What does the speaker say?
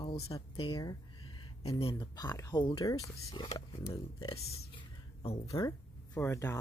Up there. And then the pot holders. Let's see if I can move this over for $1.